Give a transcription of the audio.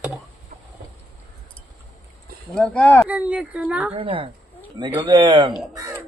நல்லா இருக்கா? இன்னைக்கு வந்து.